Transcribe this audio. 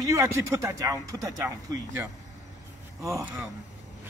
Can you actually put that down? Put that down, please. Yeah. Oh.